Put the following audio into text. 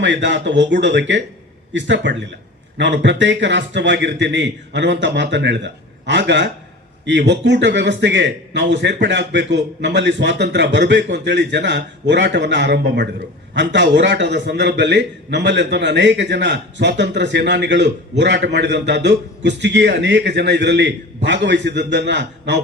ಇದ್ದ ಆತ ಒಗ್ಗೂಡೋದಕ್ಕೆ ಇಷ್ಟಪಡಲಿಲ್ಲ. ನಾನು ಪ್ರತ್ಯೇಕ ರಾಷ್ಟ್ರವಾಗಿರ್ತೀನಿ ಅನ್ನುವಂಥ ಮಾತನ್ನು ಹೇಳಿದ. ಆಗ ಈ ಒಕ್ಕೂಟ ವ್ಯವಸ್ಥೆಗೆ ನಾವು ಸೇರ್ಪಡೆ ಆಗ್ಬೇಕು, ನಮ್ಮಲ್ಲಿ ಸ್ವಾತಂತ್ರ್ಯ ಬರಬೇಕು ಅಂತೇಳಿ ಜನ ಹೋರಾಟವನ್ನ ಆರಂಭ ಮಾಡಿದ್ರು. ಅಂತ ಹೋರಾಟದ ಸಂದರ್ಭದಲ್ಲಿ ನಮ್ಮಲ್ಲಿ ಅಂತ ಅನೇಕ ಜನ ಸ್ವಾತಂತ್ರ್ಯ ಸೇನಾನಿಗಳು ಹೋರಾಟ ಮಾಡಿದಂತಹದ್ದು, ಕುಷ್ಟಗಿಯ ಅನೇಕ ಜನ ಇದರಲ್ಲಿ ಭಾಗವಹಿಸಿದ್ದನ್ನ ನಾವು.